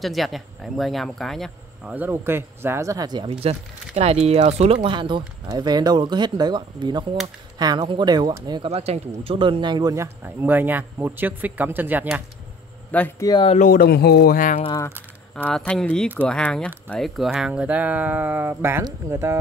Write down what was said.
Chân dẹt nha. Đấy, 10.000 một cái nhá. Đó, rất ok, giá rất là rẻ bình dân. Cái này thì số lượng có hạn thôi. Đấy, về đến đâu là cứ hết đấy các bạn, vì nó không có hàng, nó không có đều ạ, nên các bác tranh thủ chốt đơn nhanh luôn nhá. Đấy, 10.000 một chiếc phích cắm chân dẹt nha. Đây, cái lô đồng hồ hàng thanh lý cửa hàng nhá. Đấy, cửa hàng người ta bán, người ta.